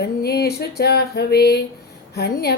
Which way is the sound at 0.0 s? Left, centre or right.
Left.